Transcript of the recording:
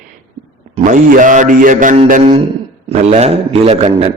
மையாடிய கண்டன், நல்ல நீலகண்டன்.